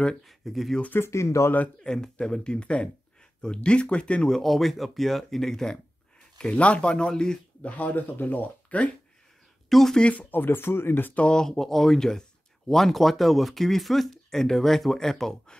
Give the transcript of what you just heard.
It gives you $15.17. So this question will always appear in the exam. Okay, last but not least, the hardest of the lot. Okay, 2/5 of the fruit in the store were oranges. 1/4 were kiwi fruits and the rest were apple.